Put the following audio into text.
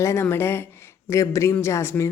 അല്ല, നമ്മുടെ ഗബ്രിയും ജാസ്മിനും.